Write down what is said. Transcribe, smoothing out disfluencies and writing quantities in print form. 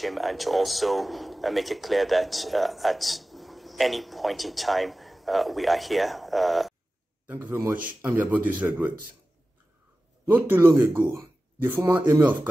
Him and to also make it clear that at any point in time we are here. Thank you very much. I'm your brother Israel Great. Not too long ago, the former Emir of